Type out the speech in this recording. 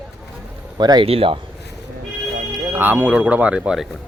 ഒരു ഐഡിയ ഇല്ല. ആ മൂലോട് കൂടെ പറയക്കണം.